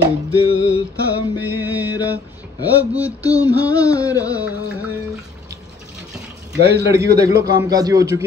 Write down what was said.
दिल था मेरा अब तुम्हारा है। गाइस लड़की को देख लो, कामकाजी हो चुकी।